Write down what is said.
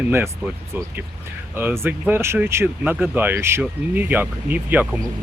Не 100%. Завершуючи, нагадаю, що ніяк, ні в якому.